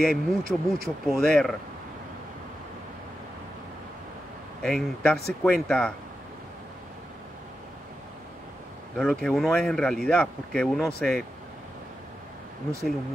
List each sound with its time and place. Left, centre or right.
0.0 s speech: centre
4.6 s speech: centre
8.9 s speech: centre